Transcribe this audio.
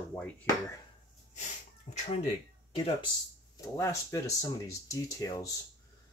White here. I'm trying to get up the last bit of some of these details.